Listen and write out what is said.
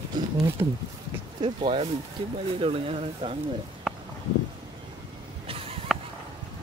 പോയാൽ നിൽക്കും, ഞാൻ കാണുന്നു.